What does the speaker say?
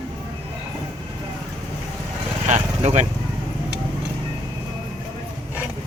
হ্যাঁ, ঢোকেন।